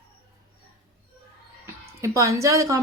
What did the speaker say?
இப்போ அஞ்சாவது.